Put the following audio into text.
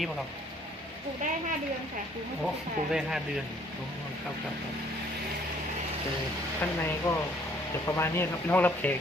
นี่ป่ะครับ ปลูกได้5 เดือนค่ะปลูกเมื่อ โอ้ พฤษภา ปลูกได้5 เดือนโอ้ครับครับครับ แต่ข้างในก็จะประมาณนี้ครับเป็นห้องรับแขก